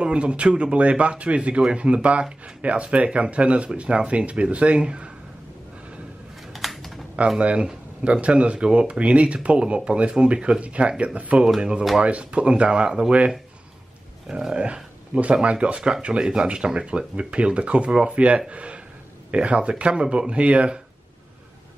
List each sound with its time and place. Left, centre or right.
0.0 s speech: right
6.4 s a sound: centre
7.3 s speech: right
14.5 s speech: right